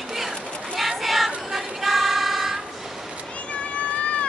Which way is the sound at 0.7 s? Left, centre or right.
Centre.